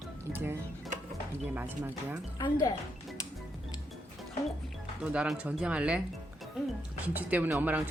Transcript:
이제 이게 마지막이야. 안 돼. 너 나랑 전쟁할래? 응. 김치 때문에 엄마랑.